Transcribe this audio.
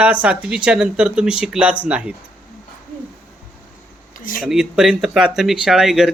सातवीच्या नंतर तुम्ही शिकलाच नाहीत, कारण इथपर्यंत प्राथमिक शाळा ही.